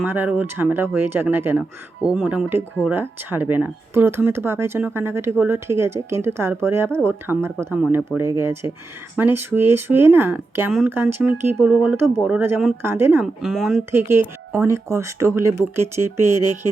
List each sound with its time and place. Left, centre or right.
0.0 s speech: centre